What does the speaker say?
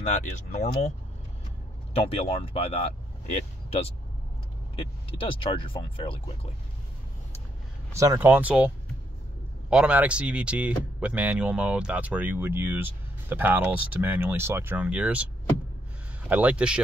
That is normal. Don't be alarmed by that. It does charge your phone fairly quickly. Center console, automatic CVT with manual mode. That's where you would use the paddles to manually select your own gears. I like this shift.